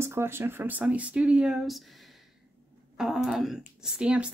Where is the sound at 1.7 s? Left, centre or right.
Centre.